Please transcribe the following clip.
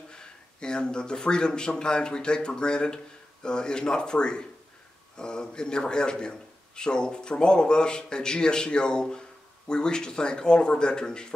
And the freedom sometimes we take for granted is not free. It never has been. So from all of us at GSCO, we wish to thank all of our veterans for